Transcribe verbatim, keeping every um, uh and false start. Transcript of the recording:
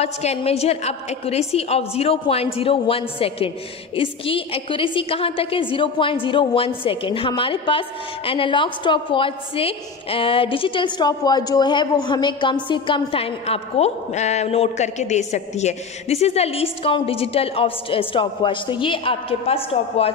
Can measure up accuracy of zero point zero one second. इसकी accuracy कहाँ तक है? Zero point zero one second. हमारे पास analogue stop watch से digital stop watch जो है वो हमें कम से कम टाइम आपको नोट करके दे सकती है। This is the least count digital of stop watch. तो ये आपके पास स्टॉप वॉच।